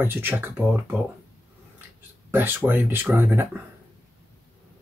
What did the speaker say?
A checkerboard, but it's the best way of describing it.